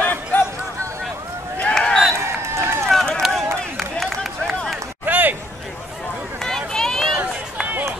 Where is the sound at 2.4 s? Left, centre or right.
Right.